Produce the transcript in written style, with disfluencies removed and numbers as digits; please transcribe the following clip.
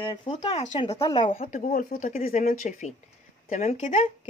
الفوطه عشان بطلع واحط جوه الفوطه كده زي ما أنتم شايفين. تمام كده.